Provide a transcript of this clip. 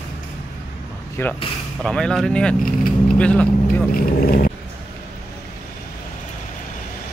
Kira ramai lah hari ni kan. Best lah tengok.